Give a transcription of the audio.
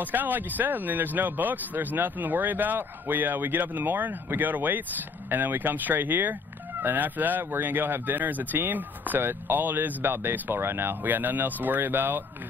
It's kind of like you said, I mean, there's no books, there's nothing to worry about. We get up in the morning, we go to weights, and then we come straight here. And after that, we're going to go have dinner as a team. So all it is about baseball right now. We got nothing else to worry about.